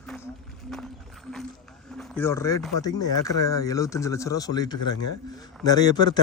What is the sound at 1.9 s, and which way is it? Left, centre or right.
A man's voice, centre.